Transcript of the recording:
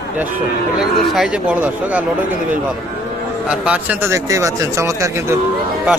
150। এগুলো কিন্তু সাইজে বড় দর্শক, আর লোডও কিন্তু বেশ ভালো। আর পাচ্ছেন তো দেখতেই পাচ্ছেন চমৎকার কিন্তু।